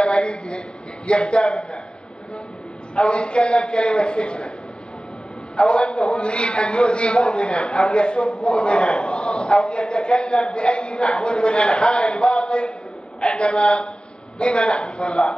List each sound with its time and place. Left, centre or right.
0.0 s a man's voice: left
3.0 s a man's voice: left
5.6 s a man's voice: left